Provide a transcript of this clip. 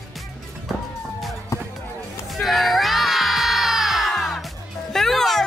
Who are